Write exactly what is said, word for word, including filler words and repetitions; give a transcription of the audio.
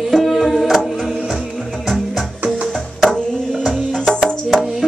Please stay.